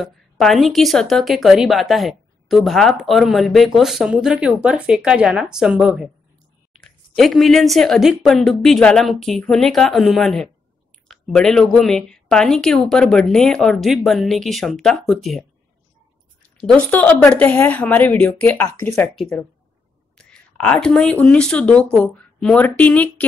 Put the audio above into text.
पानी की सतह के करीब आता है तो भाप और मलबे को समुद्र के ऊपर फेंका जाना संभव है। 1 मिलियन से अधिक पनडुब्बी ज्वालामुखी होने का अनुमान है। बड़े लोगों में पानी के ऊपर बढ़ने और द्वीप बनने की क्षमता होती है। दोस्तों, अब बढ़ते हैं हमारे वीडियो के आखिरी फैक्ट की तरफ। 8 मई 1902 को मोर्टिनिक के